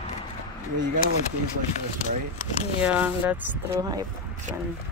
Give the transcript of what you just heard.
Yeah, you gotta like days like this, right? Yeah, that's true. I